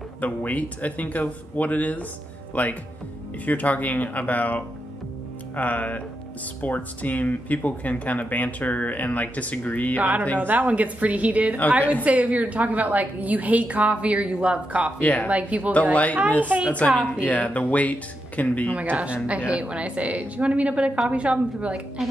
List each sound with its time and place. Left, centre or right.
0.2 s speech: left
9.9 s a woman's voice: right
15.0 s speech: left
15.2 s a woman's voice: right
15.7 s a woman's voice: left
16.4 s a woman's voice: right
17.2 s speech: left
18.7 s a woman's voice: right